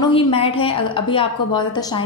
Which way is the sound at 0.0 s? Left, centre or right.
Centre.